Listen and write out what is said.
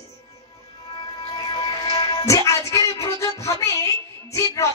যে আজকের এই ব্রজধামে যে।